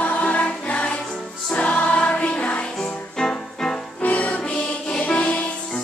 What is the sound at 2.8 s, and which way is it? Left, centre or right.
Music, centre.